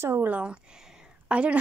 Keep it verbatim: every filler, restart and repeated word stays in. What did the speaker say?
So long. I don't know.